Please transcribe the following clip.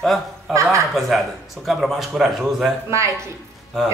Ah, olha lá, rapaziada. Sou cabra mais corajoso, é? Mike,